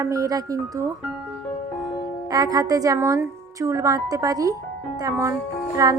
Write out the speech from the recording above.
মেয়েরা কিন্তু এক হাতে যেমন চুল বাঁধতে পারি, তেমন রান্না।